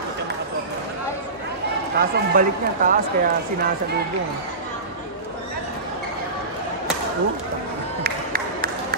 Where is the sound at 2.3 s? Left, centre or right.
Right.